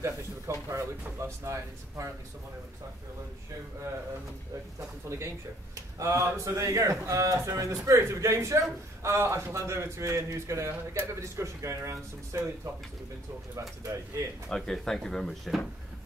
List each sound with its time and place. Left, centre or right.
0.0 s a man's voice: right
5.9 s a man's voice: right
13.6 s a man's voice: right
14.5 s speech: centre